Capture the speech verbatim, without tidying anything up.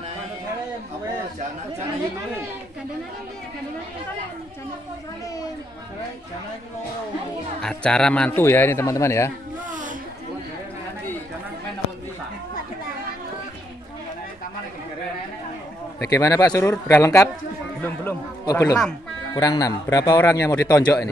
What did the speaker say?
Acara mantu ya ini teman-teman ya. Bagaimana Pak Surur? Sudah lengkap? Belum, belum. Oh, belum. Kurang enam. Berapa orang yang mau ditonjok ini?